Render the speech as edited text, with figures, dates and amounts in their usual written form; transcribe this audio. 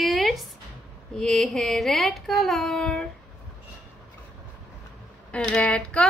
ये है red colour. Red.